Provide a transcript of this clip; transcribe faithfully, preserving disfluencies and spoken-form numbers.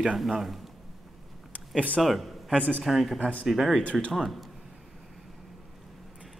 Don't know. If so, has this carrying capacity varied through time?